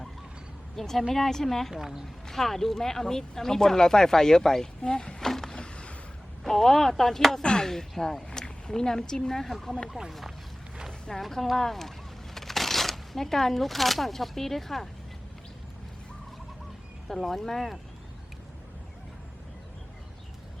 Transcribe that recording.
ยังใช้ไม่ได้ใช่ไหม ยัง ผ่าดูแม่เอามีดเอา ข้างบน มีดจับ เราใส่ไฟเยอะไป เนี่ยอ๋อ ตอนที่เราใส่ ใช่ วิน้ำจิ้มน่าทำข้าวมันไก่อะน้ำข้างล่างอะแม่การลูกค้าฝั่ง Shopee ด้วยค่ะ แต่ร้อนมาก